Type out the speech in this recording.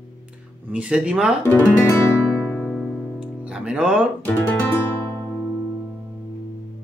Mi séptima, la menor.